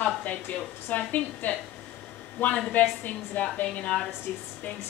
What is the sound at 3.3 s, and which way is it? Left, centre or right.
Speech, left.